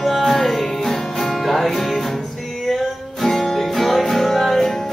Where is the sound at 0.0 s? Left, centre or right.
Centre.